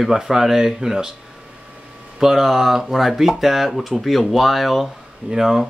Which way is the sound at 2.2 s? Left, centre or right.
Centre.